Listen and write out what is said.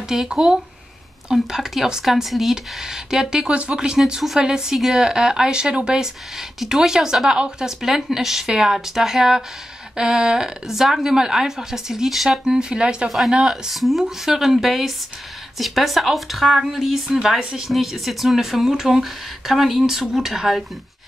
Artdeco und pack die aufs ganze Lid. Die Artdeco ist wirklich eine zuverlässige Eyeshadow Base, die durchaus aber auch das Blenden erschwert. Daher sagen wir mal einfach, dass die Lidschatten vielleicht auf einer smootheren Base sich besser auftragen ließen. Weiß ich nicht, ist jetzt nur eine Vermutung, kann man ihnen zugute halten.